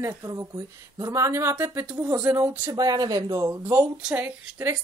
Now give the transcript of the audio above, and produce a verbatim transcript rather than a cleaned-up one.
Neprovokuj. Normálně máte pitvu hozenou třeba, já nevím, do dvou, třech, čtyřech.